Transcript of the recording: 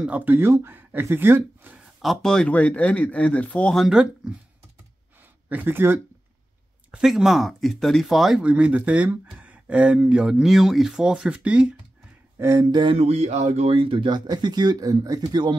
Up to you. Execute. Upper is where it ends. It ends at 400. Execute. Sigma is 35, remains the same. And your new is 450. And then we are going to just execute and execute one